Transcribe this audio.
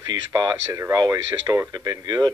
Few spots that have always historically been good.